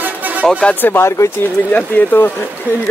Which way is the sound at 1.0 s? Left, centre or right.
Left.